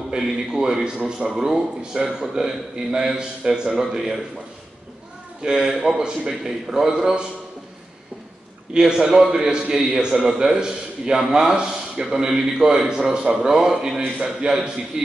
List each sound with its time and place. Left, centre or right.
0.5 s a man's voice: centre
5.4 s a man's voice: centre
8.7 s a man's voice: centre
14.0 s a man's voice: right